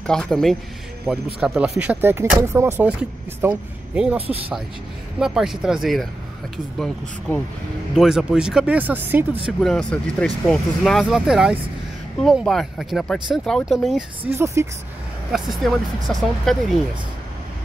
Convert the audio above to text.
Carro também pode buscar pela ficha técnica informações que estão em nosso site. Na parte traseira, aqui os bancos com dois apoios de cabeça, cinto de segurança de 3 pontos nas laterais, lombar aqui na parte central e também Isofix para sistema de fixação de cadeirinhas.